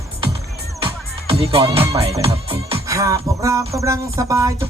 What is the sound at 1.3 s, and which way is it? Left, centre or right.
Speech, centre.